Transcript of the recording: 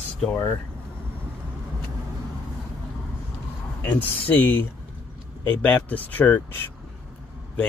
Store and see a Baptist church.